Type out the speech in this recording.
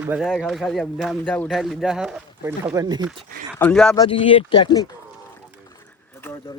બધા ખાલી ખાલી અમધા અમધા ઉઠાવી લીધા હા, કોઈને ખબર નહીં. આમ જો આ બાજુ એ ટેકનિક.